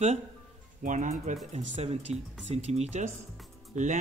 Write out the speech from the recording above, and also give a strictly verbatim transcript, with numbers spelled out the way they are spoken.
one hundred seventy centimeters, length.